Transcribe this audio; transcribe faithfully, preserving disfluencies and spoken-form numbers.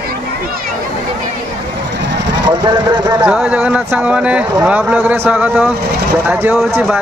ଜୟ ଜଗନ୍ନାଥ ସାଙ୍ଗମାନେ, ନୂଆ ବ୍ଲଗ୍ରେ ସ୍ୱାଗତ। ଆଜି ହେଉଛି।